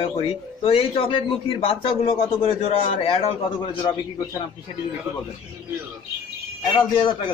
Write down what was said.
করি। তো এই চকলেট মুখির বাচ্চাগুলো কত করে জোড়া আর অ্যাডাল্ট কত করে জোড়া বিক্রি করছেন আপনি, সেটি যদি একটু বলবেন। অ্যাডাল্ট 2000 টাকা।